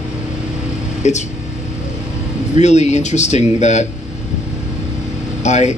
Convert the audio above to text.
It's really interesting that I